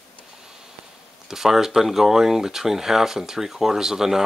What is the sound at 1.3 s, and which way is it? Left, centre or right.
Speech, centre.